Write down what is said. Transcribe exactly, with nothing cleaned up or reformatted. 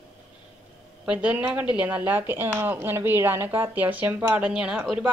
അപ്പോൾ ഇത് തന്നെ കണ്ടില്ലേ, നല്ല ഇങ്ങനെ വീഴാനൊക്കെ അത്യാവശ്യം പാട് തന്നെയാണ്. ഒരു.